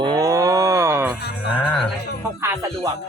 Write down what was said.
พกพาสะดวก